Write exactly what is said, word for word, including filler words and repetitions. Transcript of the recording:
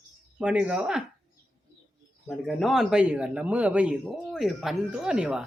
วันนี้ก็ว่า มันก็นอนไปอีกอะละเมอไปอีกโอ้ยฝันตัวนี่วะ